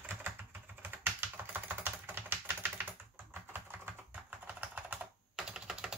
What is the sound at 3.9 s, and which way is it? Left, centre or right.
Typing, right.